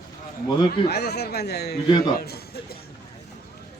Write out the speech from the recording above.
మొదటి విజేత.